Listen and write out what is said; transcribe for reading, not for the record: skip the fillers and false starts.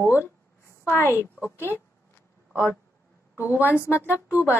5। Okay, और 2 once मतलब 2 बार।